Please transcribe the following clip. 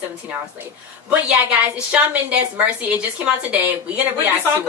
17 hours late. But yeah, guys, it's Shawn Mendes, Mercy. It just came out today. We're gonna react to